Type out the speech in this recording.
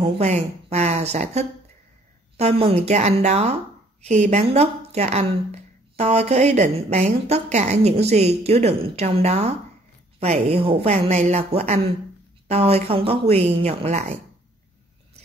Hũ vàng và giải thích. Tôi mừng cho anh đó, khi bán đất cho anh, tôi có ý định bán tất cả những gì chứa đựng trong đó. Vậy hũ vàng này là của anh, tôi không có quyền nhận lại.